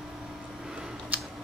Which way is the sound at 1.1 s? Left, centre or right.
Right.